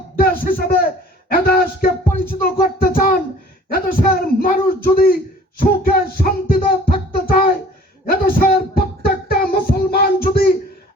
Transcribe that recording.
দেশ হিসেবে এদেশকে পরিচিত করতে চান, এদেশের মানুষ যদি সুখে শান্তিতে থাকতে চায়, এদেশের প্রত্যেকটা মুসলমান যদি